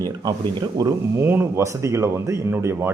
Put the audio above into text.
அப்படிங்கிற ஒரு 3 வசதிகளை வந்து என்னுடைய.